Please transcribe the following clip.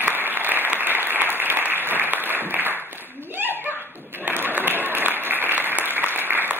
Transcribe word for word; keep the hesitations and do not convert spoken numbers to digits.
Yeah!